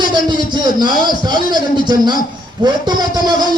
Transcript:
கண்டிச்சேன்னா, ஸ்டாலினை கண்டிச்சேன்னா ஒட்டுமொத்தமாக.